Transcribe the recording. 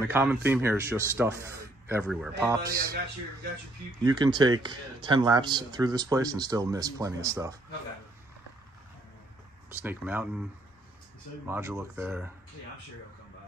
The common theme here is just stuff everywhere. Pops. You can take 10 laps through this place and still miss plenty of stuff. Snake Mountain, Modulook there.